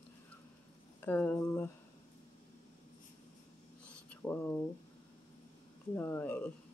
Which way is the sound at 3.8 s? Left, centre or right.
Centre.